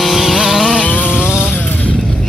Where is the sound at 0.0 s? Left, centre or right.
Centre.